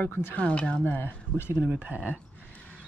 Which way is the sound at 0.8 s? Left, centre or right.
Left.